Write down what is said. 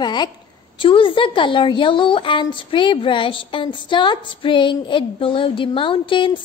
Choose the color yellow and spray brush and start spraying it below the mountain's.